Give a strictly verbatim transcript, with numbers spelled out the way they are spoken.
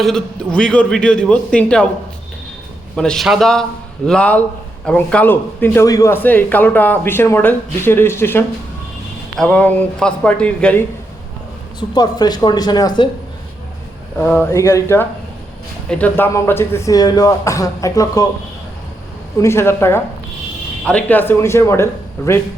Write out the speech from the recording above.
শুধু উইগোর ভিডিও দিব। তিনটা, মানে সাদা, লাল এবং কালো, তিনটা উইগো আছে। এই কালোটা বিশের মডেল, বিশের রেজিস্ট্রেশন এবং ফার্স্ট পার্টির গাড়ি, সুপার ফ্রেশ কন্ডিশনে আছে। আহ, এই গাড়িটা, এটার দাম আমরা চাইতেছি হইলো এক লক্ষ উনিশ হাজার টাকা। আরেকটা আছে উনিশের মডেল, রেড।